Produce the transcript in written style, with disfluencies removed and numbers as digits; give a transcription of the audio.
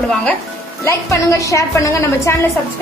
வாங்க. லைக் பண்ணுங்க, ஷேர் பண்ணுங்க, நம்ம சேனலை சப்ஸ்கிரைப்.